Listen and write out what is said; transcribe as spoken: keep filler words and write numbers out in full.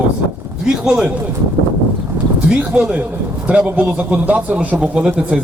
Дві хвилини. Дві хвилини треба було законодавцями, щоб ухвалити цей.